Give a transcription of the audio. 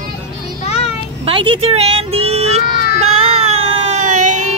Bye! Bye, Tito Randy! Bye!